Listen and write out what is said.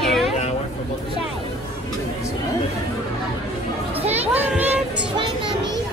What? Try, Mommy.